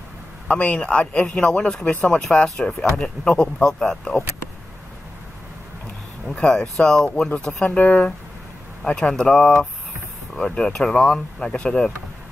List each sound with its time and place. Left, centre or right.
0.5 s speech: centre
6.2 s speech: centre